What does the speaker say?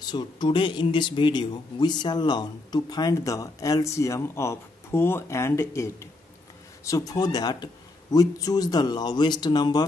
So today in this video we shall learn to find the LCM of 4 and 8. So for that we choose the lowest number.